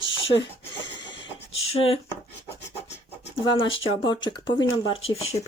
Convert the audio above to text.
3, 3, 12 oboczek. Powinnam bardziej się.